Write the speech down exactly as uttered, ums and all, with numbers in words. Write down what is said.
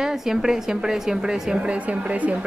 Siempre, siempre, siempre, siempre, siempre, siempre.